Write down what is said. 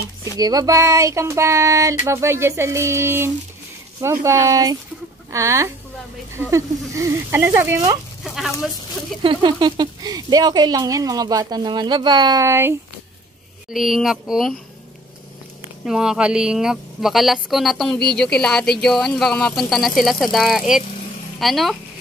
Sige, bye-bye, Kambal. Bye-bye, Jesseline. Bye-bye. Ah? Bye-bye po. Ano sabi mo? Ang amos po nito. Di, okay lang yan. Mga bata naman. Bye-bye. Kalingap po. Mga kalingap. Baka last ko na tong video kila Ate Joan. Baka mapunta na sila sa diet. Ano?